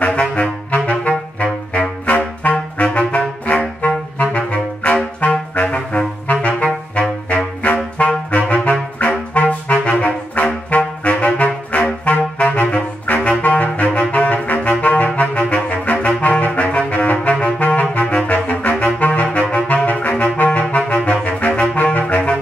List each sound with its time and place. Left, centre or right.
0.0 s saxophone: left
8.3 s music: left
9.0 s saxophone: left